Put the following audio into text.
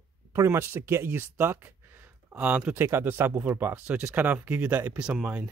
Pretty much to get you stuck to take out the subwoofer box. So just kind of give you that peace of mind.